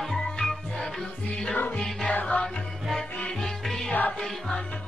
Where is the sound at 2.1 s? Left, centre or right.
Left.